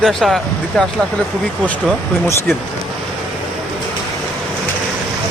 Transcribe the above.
দিতে আসলে আসলে খুবই কষ্ট, খুবই মুশকিল।